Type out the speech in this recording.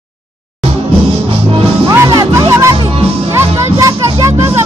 Hola, soy Giovanni. Ya estoy ya estás.